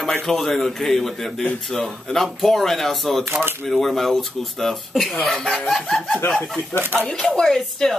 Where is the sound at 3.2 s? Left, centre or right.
Right.